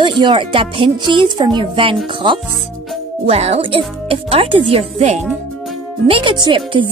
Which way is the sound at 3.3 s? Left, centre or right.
Right.